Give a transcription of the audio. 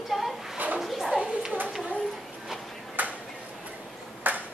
Dead? Did you say he's not dead?